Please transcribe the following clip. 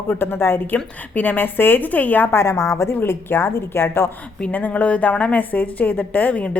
കിട്ടുന്നതായിരിക്കും. പിന്നെ മെസ്സേജ് ചെയ്യുക, പരമാവധി വിളിക്കാതിരിക്കുക കേട്ടോ. പിന്നെ നിങ്ങൾ ഒരു തവണ മെസ്സേജ് ചെയ്തിട്ട് വീണ്ടും